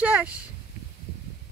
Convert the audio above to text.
6.